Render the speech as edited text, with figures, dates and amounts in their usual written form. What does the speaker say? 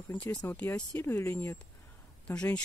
Интересно, вот я осилю или нет? Но женщина.